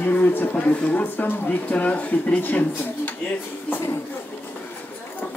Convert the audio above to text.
Тренируется под руководством Виктора Петриченко.